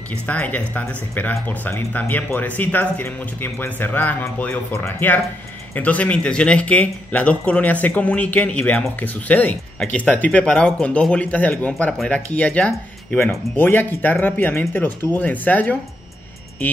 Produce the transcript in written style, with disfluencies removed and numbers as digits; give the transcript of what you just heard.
Aquí está, ellas están desesperadas por salir también, pobrecitas, tienen mucho tiempo encerradas, no han podido forrajear. Entonces mi intención es que las dos colonias se comuniquen y veamos qué sucede. Aquí está, estoy preparado con dos bolitas de algodón para poner aquí y allá. Y bueno, voy a quitar rápidamente los tubos de ensayo.